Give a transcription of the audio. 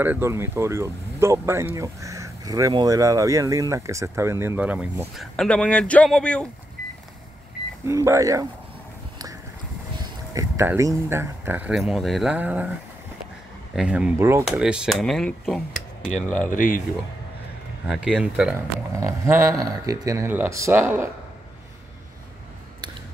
Tres dormitorios, dos baños, remodelada, bien linda, que se está vendiendo ahora mismo. Andamos en el Yomobile. Vaya. Está linda, está remodelada. Es en bloque de cemento y en ladrillo. Aquí entramos. Ajá, aquí tienen la sala.